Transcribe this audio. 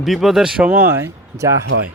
বিপদের সময় যা হয়।